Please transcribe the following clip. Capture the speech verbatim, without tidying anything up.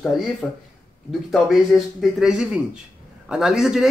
Tarifa do que talvez esse trinta e três e vinte. Analisa direitinho.